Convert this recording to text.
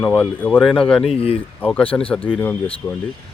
వాళ్ళు ఎవరైనా కానీ ఈ అవకాశాన్ని సద్వినియోగం చేసుకోండి.